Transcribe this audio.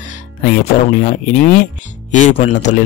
நீங்கள் பெற முடியும். இனிமே ஈர்ப்பு தொழில்.